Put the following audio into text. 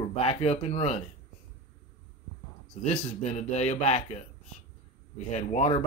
We're back up and running. So this has been a day of backups. We had water.